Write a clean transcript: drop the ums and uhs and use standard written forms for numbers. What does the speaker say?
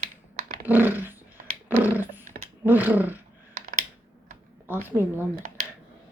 Brr, brr, brr. Atmayayım lan ben.